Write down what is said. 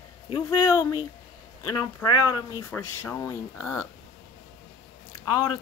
You feel me? And I'm proud of me for showing up all the